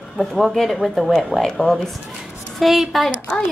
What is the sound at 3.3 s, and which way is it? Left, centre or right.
Speech, centre.